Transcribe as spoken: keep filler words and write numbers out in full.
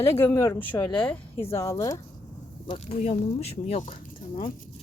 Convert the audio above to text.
Böyle gömüyorum şöyle hizalı. Bak bu yamulmuş mu? Yok. Tamam.